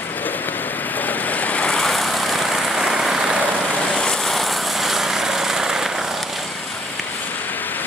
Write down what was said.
(no speech)